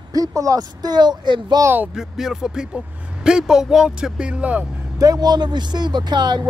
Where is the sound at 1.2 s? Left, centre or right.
Right.